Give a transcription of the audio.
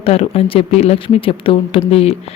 అని చెప్పి లక్ష్మి చెప్తూ ఉంటుంది.